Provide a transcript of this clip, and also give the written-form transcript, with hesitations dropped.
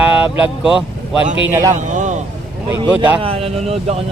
Vlog ko, 1K na lang. Oo. My good ah. Nanonood ako.